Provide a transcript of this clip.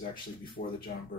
Actually before the John Birch.